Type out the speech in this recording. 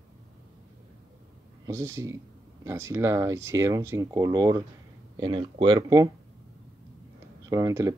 No sé si así la hicieron sin color en el cuerpo. Solamente le